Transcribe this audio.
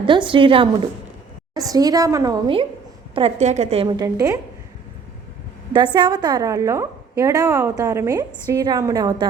శ్రీరాముడు. శ్రీరామనవమి ప్రత్యేకత ఏమిటంటే దశావతారాల్లో ఏడవ అవతారమే శ్రీరాముని అవతారం.